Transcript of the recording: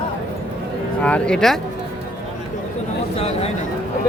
আর এটা?